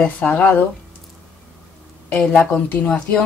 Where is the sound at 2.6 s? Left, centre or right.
Left.